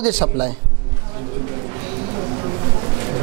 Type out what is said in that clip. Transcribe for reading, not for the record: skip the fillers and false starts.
They supply?